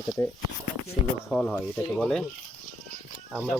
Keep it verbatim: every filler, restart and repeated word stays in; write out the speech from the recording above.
এটাতে সুন্দর ফল হয়, এটাকে বলে আমরা।